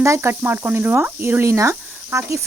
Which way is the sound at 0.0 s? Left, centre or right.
Right.